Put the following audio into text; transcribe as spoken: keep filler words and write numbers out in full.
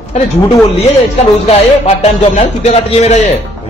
अरे झूठ बोल रही है, इसका रोज का है ये, part time job ना, चूतिया काट रही है मेरा ये।